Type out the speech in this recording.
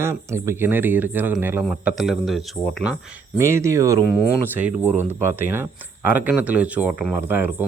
இப்போ கிணறு இருக்கிற நில மட்டத்திலேருந்து வச்சு ஓட்டலாம். மீதி ஒரு 3 சைடு போர் வந்து பார்த்திங்கன்னா அரைக்கிணத்துல வச்சு ஓட்டுற மாதிரி தான் இருக்கும்.